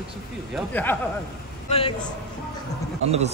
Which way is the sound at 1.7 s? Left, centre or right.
Centre.